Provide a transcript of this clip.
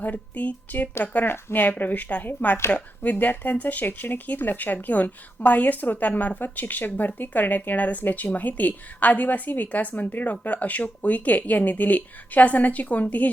भरतीचे प्रकरण न्यायप्रविष्ट आहे. मात्र विद्यार्थ्यांचं शैक्षणिक हित लक्षात घेऊन बाह्य स्रोतांमार्फत शिक्षक भरती करण्यात येणार असल्याची माहिती आदिवासी विकास मंत्री डॉक्टर अशोक उईके यांनी दिली. शासनाची कोणतीही